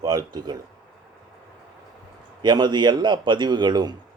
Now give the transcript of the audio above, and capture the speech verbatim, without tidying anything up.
வாழ்த்துகளும். எமது எல்லா பதிவுகளும்.